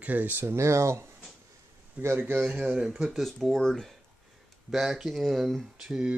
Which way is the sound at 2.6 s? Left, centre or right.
Right.